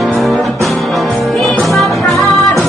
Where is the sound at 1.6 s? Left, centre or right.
Centre.